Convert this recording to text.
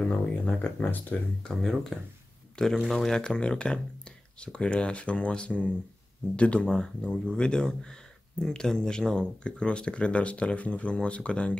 Naujiena, kad mes turim kamerukę. Turim naują kamerukę, su kuria filmuosim didumą naujų video. Nu, ten nežinau, kai kuriuos tikrai dar su telefonu filmuosiu, kadangi.